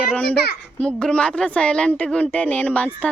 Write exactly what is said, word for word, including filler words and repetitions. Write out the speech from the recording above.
రెండు ముగ్గురు మాత్రం సైలెంట్గా ఉంటే నేను పంచుతాను.